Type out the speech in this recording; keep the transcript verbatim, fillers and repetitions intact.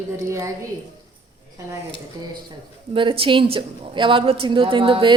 ಗರಿಯಾಗಿ ಚೆನ್ನಾಗೈತೆ ಟೇಸ್ಟ್ ಅದು. ಬೇರೆ ಚೇಂಜ್, ಯಾವಾಗಲೂ ತಿಂದು ತಿಂದು.